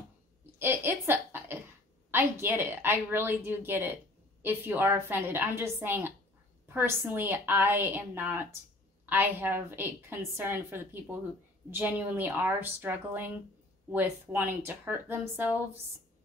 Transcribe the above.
I get it. I really do get it if you are offended. I'm just saying, personally, I am not. I have a concern for the people who genuinely are struggling with wanting to hurt themselves.